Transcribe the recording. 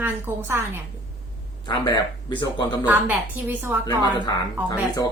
านโครงสร้างเนี่ย ตามแบบวิศวกรกำหนด ตามแบบที่วิศวกร และมาตรฐาน ออกแบบ ทางวิศว